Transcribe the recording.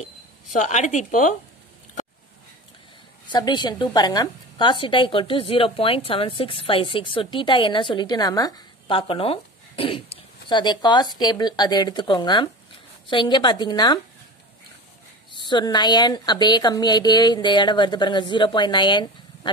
So அடுத்து இப்போ subdivision 2 பாருங்க. Cos theta equal to 0.7656. So theta என்ன சொல்லிட்டு நாம பார்க்கணும். ஸோ அதை காஸ் டேபிள் அதை எடுத்துக்கோங்க. ஸோ இங்கே பார்த்தீங்கன்னா ஸோ 9 அப்படியே கம்மி ஆயிட்டே இந்த இடம் வருது பாருங்க, 0.9.